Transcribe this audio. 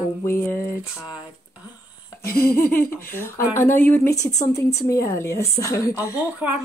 Or weird? Okay. I know you admitted something to me earlier, so... I walk around.